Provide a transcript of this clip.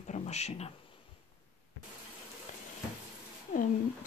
Mašina.